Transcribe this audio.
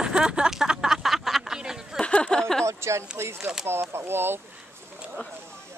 Oh God, Jen, please don't fall off that wall.